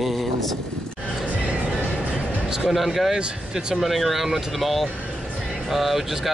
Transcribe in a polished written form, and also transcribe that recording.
What's going on, guys? Did some running around, went to the mall. We just got